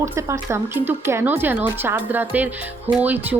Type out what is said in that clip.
করতে পারতাম, কিন্তু কেন যেন চাঁদ রাতের হই।